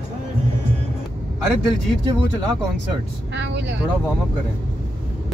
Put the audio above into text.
अरे दिलजीत के वो चला कॉन्सर्ट्स। हाँ वो लगा। थोड़ा वार्म अप करें।